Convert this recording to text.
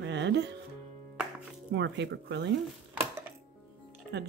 Red. More paper quilling. A